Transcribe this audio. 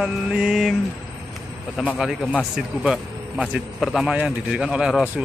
Pertama kali ke Masjid Quba, masjid pertama yang didirikan oleh Rasul.